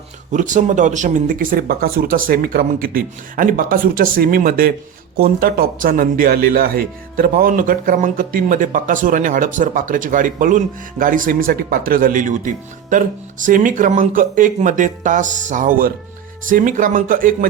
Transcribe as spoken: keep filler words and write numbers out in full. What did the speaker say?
वृत्सम द्वादश हिंदकेसरी बकासूरचा सेमी क्रमांक किती आणि बकासूरच्या सेमीमध्ये कोणता टॉपचा नंदी आलेला आहे? तर भावांनो, गट क्रमांक तीनमध्ये बकासूर आणि हडपसर पाखरेची गाडी पळून गाडी सेमीसाठी पात्र झालेली होती. तर सेमी क्रमांक एक मध्ये तास सहावर, सेमी क्रमांक एक मध्ये.